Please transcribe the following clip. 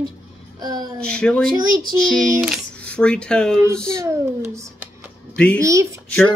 Chili cheese Fritos, beef jerky.